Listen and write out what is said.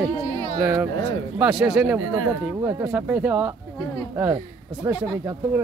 Npaj siab seb nej mus tau tuaj tim ub tuaj saib peb thiab os. Especially cov tub.